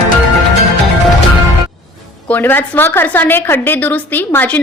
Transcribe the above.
कोंढव्यात स्वखर्चाने खड्डे दुरुस्ती. माजी.